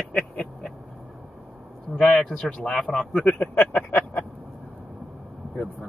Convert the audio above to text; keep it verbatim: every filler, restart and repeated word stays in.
Some guy actually starts laughing off. Here,